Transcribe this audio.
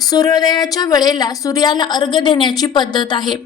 सूर्योदयाच्या वेळेला सूर्याला अर्घ देण्याची पद्धत आहे.